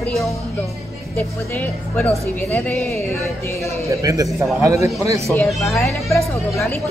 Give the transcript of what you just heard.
Río Hondo. Después de, bueno, si viene de Depende, si se baja del expreso. Si baja del expreso, dobla a la izquierda.